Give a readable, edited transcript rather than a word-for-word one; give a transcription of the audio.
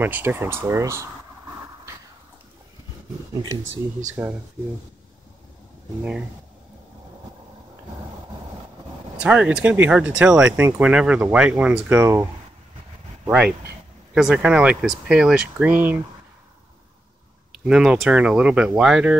Much difference there is. You can see he's got a few in there. It's hard. It's going to be hard to tell, I think, whenever the white ones go ripe, because they're kind of like this palish green, and then they'll turn a little bit wider.